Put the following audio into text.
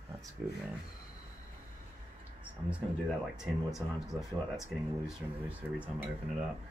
That's good, man. So I'm just going to do that like 10 more times because I feel like that's getting looser and looser every time I open it up.